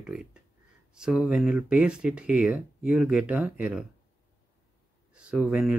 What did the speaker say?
To it. So when you paste it here, you will get a error. So when you